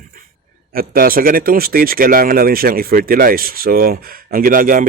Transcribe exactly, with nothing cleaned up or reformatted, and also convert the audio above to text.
At uh, sa ganitong stage, kailangan na rin siyang i-fertilize. So, ang ginagamit